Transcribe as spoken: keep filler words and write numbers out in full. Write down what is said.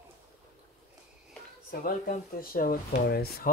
So welcome to Sherwood Forest.